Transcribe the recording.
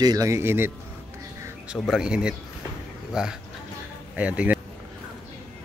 Lang yung init. Sobrang init. Diba? Ayan, tingnan.